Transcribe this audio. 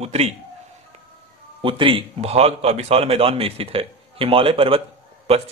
उत्तरी भाग का विशाल मैदान में स्थित है। हिमालय पर्वत।